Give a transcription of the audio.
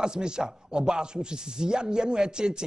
Mixture, ɔbaa so sisi yadeɛ no ɛtete.